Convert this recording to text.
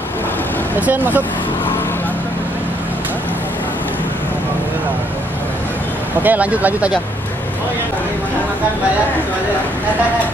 Action masuk. Oke, lanjut aja. Makan bayar gitu aja.